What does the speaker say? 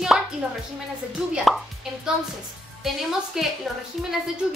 Y los regímenes de lluvia. Entonces, tenemos que los regímenes de lluvia